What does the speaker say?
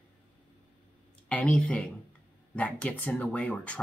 Anything that gets in the way or